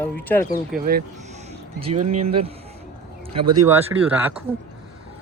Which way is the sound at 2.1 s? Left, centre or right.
Right.